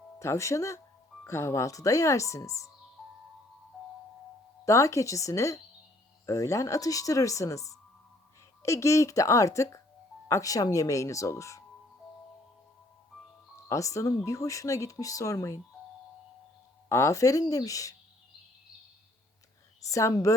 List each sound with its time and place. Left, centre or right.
0.2 s speech: left
4.6 s speech: left
13.7 s speech: left
16.9 s speech: left
19.9 s speech: left